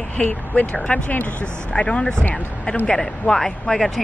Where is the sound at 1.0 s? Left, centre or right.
Left.